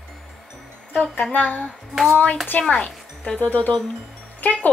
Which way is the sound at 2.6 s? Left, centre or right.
Left.